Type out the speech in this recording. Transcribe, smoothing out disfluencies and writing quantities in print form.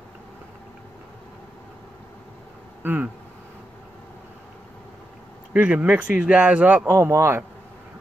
You can mix these guys up. Oh my.